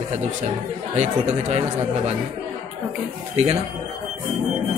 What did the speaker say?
ध्रुव शर्मा भाई, एक फ़ोटो खिंचवाएगा साथ में बाद में। ओके। ठीक है ना?